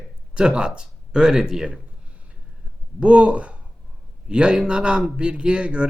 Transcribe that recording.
TİHAD, öyle diyelim. Bu yayınlanan bilgiye göre.